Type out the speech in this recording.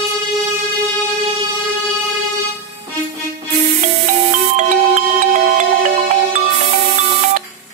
(no speech)